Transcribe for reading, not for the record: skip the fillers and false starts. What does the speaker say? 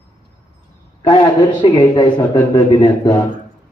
काय आदर्श घ्यायचा आहे स्वातंत्र्य दिनाचा?